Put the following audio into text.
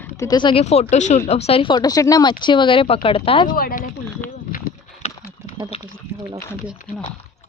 तिथे सगळे photoshoot, sorry, photoshoot ना, मच्छी वगैरे पकडतात. आता कसं ना.